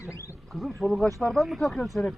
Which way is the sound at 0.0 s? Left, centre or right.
Left.